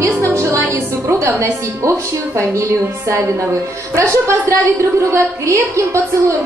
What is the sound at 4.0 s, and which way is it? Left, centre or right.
A woman's voice, right.